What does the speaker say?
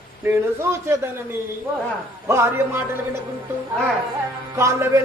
నేను చూసేదనని భార్య మాటలు వినకుంటూ కాళ్ళ.